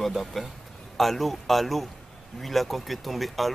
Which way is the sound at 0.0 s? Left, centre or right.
Centre.